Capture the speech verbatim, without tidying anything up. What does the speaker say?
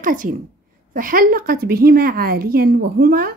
فحلقت بهما عاليا وهما.